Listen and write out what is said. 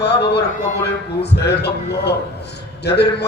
মা বাবার কবরে পৌঁছায় আল্লাহ। যাদের।